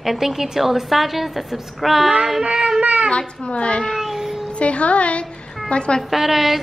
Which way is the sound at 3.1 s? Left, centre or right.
Left.